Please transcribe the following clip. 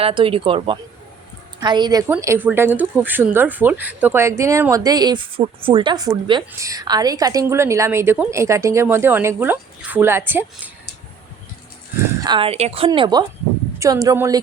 তৈরি করব। আর এই দেখুন, এই ফুলটা কিন্তু খুব সুন্দর ফুল। তো কয়েকদিনের মধ্যেই এই ফুলটা ফুটবে। আর এই কাটিংগুলো নিলাম, এই দেখুন এই কাটিংয়ের মধ্যে অনেকগুলো ফুল আছে। আর এখন নেব চন্দ্রমল্লিকা।